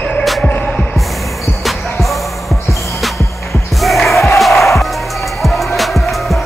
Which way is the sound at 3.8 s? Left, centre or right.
Centre.